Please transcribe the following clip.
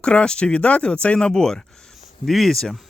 Краще віддати оцей набор. Дивіться.